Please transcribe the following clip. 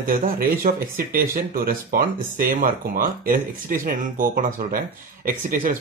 தெரியுதா? Ratio of excitation to response சேமாக இருக்குமா? எக்ஸிடேஷன் என்னன்னு போக நான் சொல்கிறேன். எக்ஸிடேஷன்.